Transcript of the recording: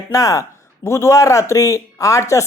घटना बुधवार रात्री 8च्या.